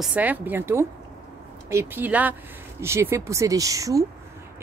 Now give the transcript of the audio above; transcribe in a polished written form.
Serre bientôt. Et puis là, j'ai fait pousser des choux.